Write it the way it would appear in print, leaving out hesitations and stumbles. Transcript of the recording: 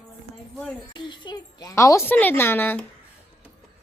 అవసరం లేదు నాన్న.